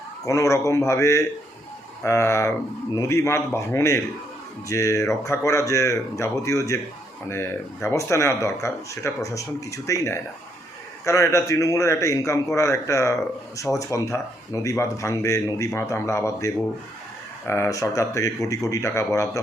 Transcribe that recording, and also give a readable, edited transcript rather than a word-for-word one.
কোনো রকমভাবে নদী বাঁধ ভাঙনের যে রক্ষা করা যে যাবতীয় যে মানে ব্যবস্থা নেওয়ার দরকার, সেটা প্রশাসন কিছুতেই নেয় না। কারণ এটা তৃণমূলের একটা ইনকাম করার একটা সহজ পন্থা। নদী বাঁধ ভাঙবে, নদী বাঁধ আমরা আবার দেব, সরকার থেকে কোটি কোটি টাকা বরাদ্দ।